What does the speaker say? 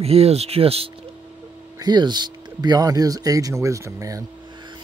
He is beyond his age and wisdom, man.